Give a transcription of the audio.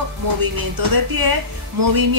Movimiento de pie, movimiento.